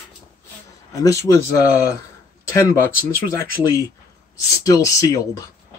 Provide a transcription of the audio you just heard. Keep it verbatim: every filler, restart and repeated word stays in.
And this was uh, ten bucks, and this was actually still sealed.